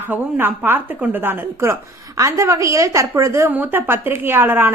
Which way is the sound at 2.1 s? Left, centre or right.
Right.